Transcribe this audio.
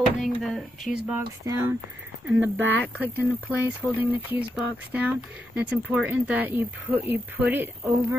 Holding the fuse box down, and the back clicked into place, holding the fuse box down. And it's important that you put it over.